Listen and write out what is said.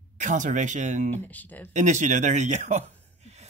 Conservation Initiative. Initiative. There you go.